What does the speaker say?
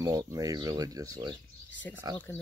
Up me religiously. 6 o'clock in the